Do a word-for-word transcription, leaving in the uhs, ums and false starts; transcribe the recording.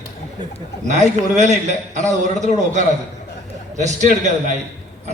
நாய்க்கு ஒரு வேலையும் இல்லை, ஆனால் அது ஒரு இடத்துல கூட உட்காராது, ரெஸ்ட்டே எடுக்காது நாய்.